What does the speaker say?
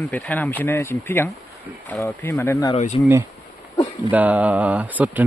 Pethai nam sine jing phigang. Aro phi manden aro jing ni da sot.